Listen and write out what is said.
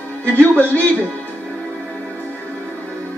If you believe it,